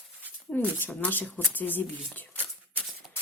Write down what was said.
Ну нічого, наші хлопці зіб'ють.